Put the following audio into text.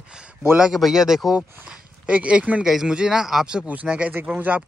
बोला कि भैया देखो एक मिनट गाइज, मुझे ना आपसे पूछना है गाइज, एक बार मुझे आप।